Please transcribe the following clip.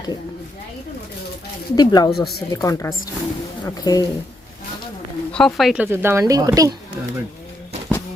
ఇది బ్లౌజ్ వస్తుంది contrast. Okay, half వైట్లో చూద్దామండి ఒకటి.